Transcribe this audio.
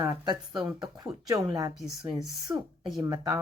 တစုံတစ်ခုကြုံလာပြီဆိုရင် ဆုအရင်မတော